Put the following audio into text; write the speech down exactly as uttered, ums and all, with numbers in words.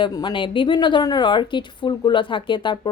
মানে বিভিন্ন ধরনের অর্কিড ফুলগুলো থাকে, তারপর।